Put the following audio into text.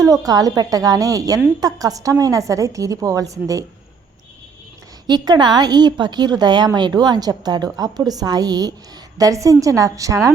కాలు పెట్టగానే ఎంత కష్టమైనా సరే తీరిపోవాల్సిందే. ఇక్కడ ఈ పకీరు దయామయుడు అని చెప్తాడు. అప్పుడు సాయి దర్శించిన క్షణం.